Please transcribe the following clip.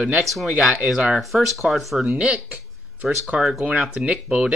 The next one we got is our first card for Nick. First card going out to Nick Bode.